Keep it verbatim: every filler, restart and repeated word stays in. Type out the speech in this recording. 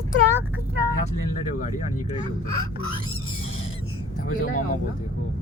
ह्याच लेनला ठेव गाडी आणि इकडे ठेवतो. त्यामुळे मामा बोलते हो.